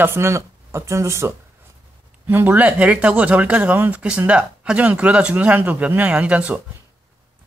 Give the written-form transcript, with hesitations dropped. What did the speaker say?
없으면 어쩌면 좋소. 몰래 배를 타고 저 멀리까지 가면 좋겠습니다. 하지만 그러다 죽은 사람도 몇 명이 아니잖소.